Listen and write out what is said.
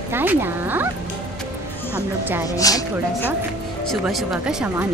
ताई ना, हम लोग जा रहे हैं थोड़ा सा सुबह सुबह का सामान।